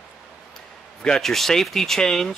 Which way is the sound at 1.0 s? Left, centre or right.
Centre.